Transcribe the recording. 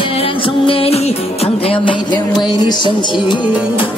月亮送给你，让太阳每天为你升起。